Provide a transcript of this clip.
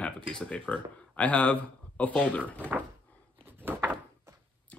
Have a piece of paper. I have a folder.